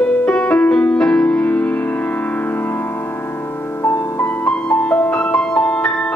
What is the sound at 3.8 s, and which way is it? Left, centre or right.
Music, left.